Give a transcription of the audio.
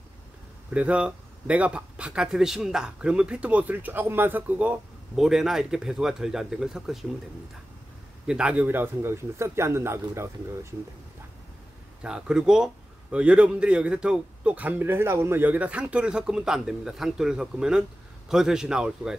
그래서 내가 바깥에서 심는다 그러면 피트모스를 조금만 섞고 모래나 이렇게 배수가 덜 잘 된 걸 섞으시면 됩니다. 이게 낙엽이라고 생각하시면, 썩지 않는 낙엽이라고 생각하시면 됩니다. 자, 그리고 여러분들이 여기서 또 감미를 하려고 그러면 여기다 상토를 섞으면 또 안 됩니다. 상토를 섞으면은 버섯이 나올 수가 있습니다.